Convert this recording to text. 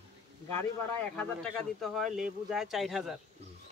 গাড়ি ভাড়া 1000 টাকা দিতে হয়, লেবু যায় 4000।